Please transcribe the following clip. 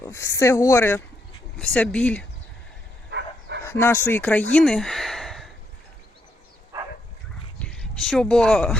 Все горе, вся біль нашої країни, щоб